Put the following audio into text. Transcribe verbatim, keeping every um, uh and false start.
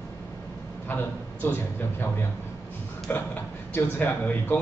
它的做起来比较漂亮，就这样而已。